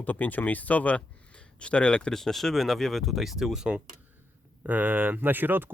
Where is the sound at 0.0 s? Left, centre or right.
Left; by 2.1 s centre.